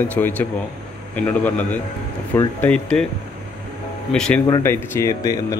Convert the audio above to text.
ചോദിച്ചപ്പോൾ എന്നോട് പറഞ്ഞത് full tight machine കൊണ്ട് ടൈറ്റ് ചെയ്യരുത് എന്നുള്ള.